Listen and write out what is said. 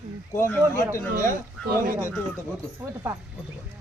Komi மாட்டினுடைய கோமியத்தை எடுத்து ஊற்றுப்பா. ஊத்துப்பா. ஊற்றுப்பா.